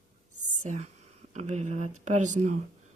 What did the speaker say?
Все, вивела. Тепер знову.